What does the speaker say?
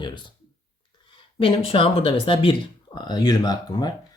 Benim şu an burada mesela bir yürüme hakkım var.